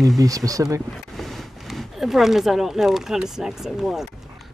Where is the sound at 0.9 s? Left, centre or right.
Centre.